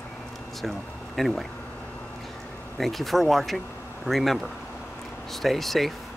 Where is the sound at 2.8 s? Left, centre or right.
Centre.